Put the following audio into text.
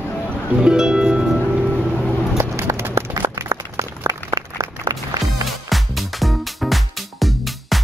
(no speech)